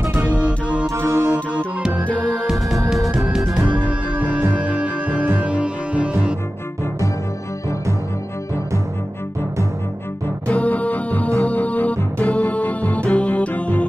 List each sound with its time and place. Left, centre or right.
0.2 s music: right
0.9 s music: right
3.5 s music: right
10.5 s music: left